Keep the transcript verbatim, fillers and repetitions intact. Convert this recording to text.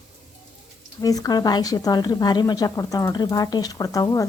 ಬೀಸ್ಕಾಳು ಬಾಯಿಗೆ ಸಿಗ್ತಾವಲ್ರಿ, ಭಾರಿ ಮಜಾ ಕೊಡ್ತಾವೆ ನೋಡ್ರಿ, ಭಾಳ ಟೇಸ್ಟ್ ಕೊಡ್ತಾವು.